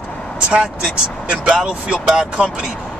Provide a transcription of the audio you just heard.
tactics in Battlefield Bad Company.